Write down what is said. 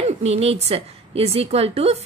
Minutes is equal to.